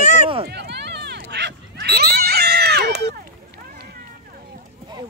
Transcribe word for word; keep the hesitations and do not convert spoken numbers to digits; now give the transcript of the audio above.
Come on.